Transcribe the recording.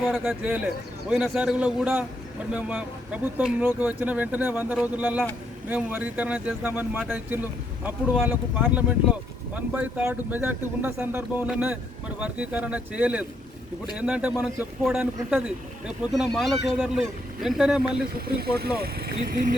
వరకు చేయలే. పోయినసారిలో కూడా మరి మేము ప్రభుత్వంలోకి వచ్చిన వెంటనే 100 రోజులల్లా మేము వర్గీకరణ చేస్తామని మాట ఇచ్చిండ్రు. అప్పుడు వాళ్ళకు పార్లమెంట్లో 1/3 మెజార్టీ ఉన్న సందర్భంలోనే మరి వర్గీకరణ చేయలేదు. ఇప్పుడు ఏంటంటే మనం చెప్పుకోవడానికి ఉంటుంది, రేపు పొద్దున మాల సోదరులు వెంటనే మళ్ళీ సుప్రీంకోర్టులో దీన్ని.